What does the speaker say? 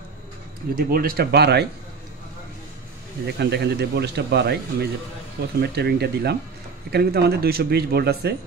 যদি ভোল্টেজটা বাড়াই, যেখানে দেখেন যদি ভোল্টেজটা বাড়াই, আমি যে প্রথমে ট্যাপিংটা দিলাম, এখানে কিন্তু আমাদের 220 ভোল্ট আছে।